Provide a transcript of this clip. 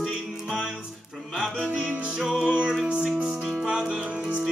Miles from Aberdeen shore in 60 fathoms.